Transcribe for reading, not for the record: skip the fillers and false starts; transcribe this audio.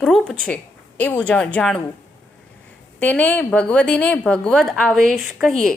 રૂપ છે એવું જાણવું. તેને ભગવદીને ભગવદ આવેશ કહીએ.